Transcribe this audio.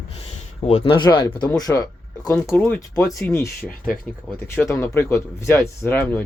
От, на жаль, тому що конкурують по ціні ще техніка. От якщо там, наприклад, взяти, зрівнювати.